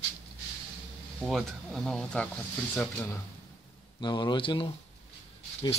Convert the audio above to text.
Вот, она вот так вот прицеплена на воротину. И